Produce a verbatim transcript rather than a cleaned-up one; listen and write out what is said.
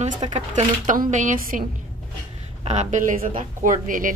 Não está captando tão bem assim a beleza da cor dele.